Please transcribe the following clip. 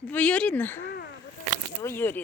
Двоюрідна? Двоюрідна.